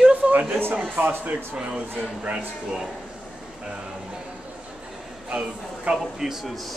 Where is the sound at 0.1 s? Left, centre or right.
Right.